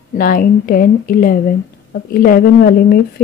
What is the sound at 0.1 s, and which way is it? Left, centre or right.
Speech, left.